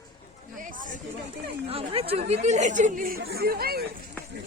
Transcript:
আমরা ছবি তোলার জন্য এসেছি ভাই।